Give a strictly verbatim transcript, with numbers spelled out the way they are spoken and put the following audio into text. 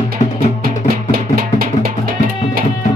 (no speech)